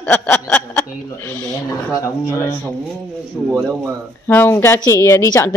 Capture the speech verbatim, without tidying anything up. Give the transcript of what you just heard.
Biết rồi, cái loại em bé nó sống Thật, nó lại nha. sống đùa đâu mà. Không, các chị đi chọn.